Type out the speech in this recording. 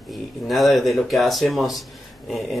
Y nada de lo que hacemos en